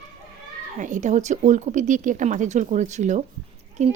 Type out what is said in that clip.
হ্যাঁ, এটা হচ্ছে ওলকপি দিয়ে কি একটা মাছের ঝোল করেছিল, কিন্তু।